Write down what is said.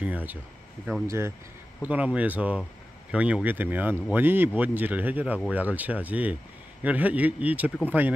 중요하죠. 그러니까 이제 포도나무에서 병이 오게 되면 원인이 무엇인지를 해결하고 약을 쳐야지, 이 잿빛곰팡이는.